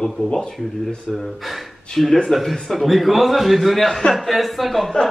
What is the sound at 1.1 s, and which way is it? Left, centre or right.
A man's voice, centre.